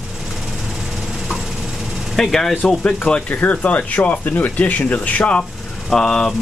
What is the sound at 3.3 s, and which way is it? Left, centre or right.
Speech, left.